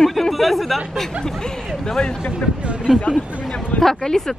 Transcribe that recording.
Ходят туда-сюда. Давай как-то. Так, Алиса.